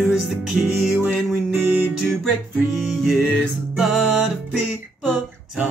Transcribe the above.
Is the key when we need to break free. Yes, a lot of people talk.